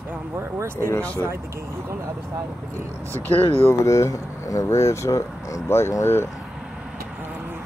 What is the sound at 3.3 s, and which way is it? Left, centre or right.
Speech, left.